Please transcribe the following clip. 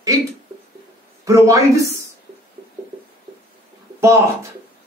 It provides path.